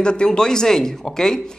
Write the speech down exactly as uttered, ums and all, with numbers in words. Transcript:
Ainda tenho dois N, ok?